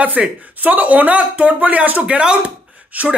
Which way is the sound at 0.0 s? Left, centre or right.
Right.